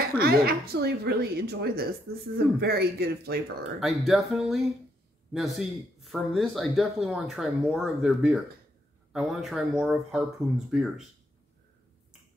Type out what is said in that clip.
I actually really enjoy this. This is a very good flavor. I definitely, now see, from this, I definitely want to try more of their beer. I want to try more of Harpoon's beers.